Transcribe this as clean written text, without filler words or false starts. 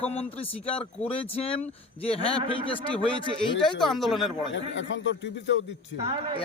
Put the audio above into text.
মুখ্যমন্ত্রী স্বীকার করেছেন যে হ্যাঁ, ফেক এসটি হয়েছে, এইটাই তো আন্দোলনের বড়। এখন তো টিভিতেও দিচ্ছে।